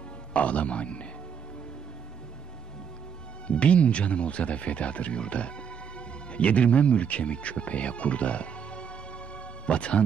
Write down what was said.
Ağlama anne. Bin canım olsa da fedadır yurda. Yedirmem ülkemi köpeğe kurda. Vatan.